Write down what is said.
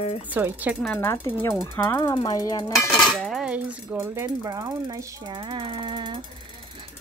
So, i-check na natin yung ham. Ayan na siya, guys. Golden brown na siya.